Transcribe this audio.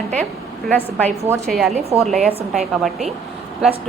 అంటే plus by 4 చేయాలి, 4 layers ఉంటాయి కాబట్టి. ప్లస్.